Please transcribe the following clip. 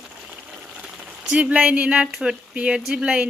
दिब्लाइनि नाथुर बियो दिब्लाइनि।